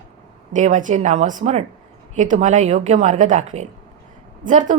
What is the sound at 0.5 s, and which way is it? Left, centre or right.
A woman's voice, right.